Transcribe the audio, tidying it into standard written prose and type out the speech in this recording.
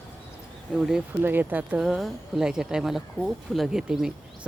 एवढे फुलं येतात, फुलाच्या टायमाला खूप फुलं घेते मी.